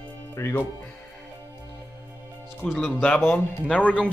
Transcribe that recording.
There you go. Squeeze a little dab on. Now we're going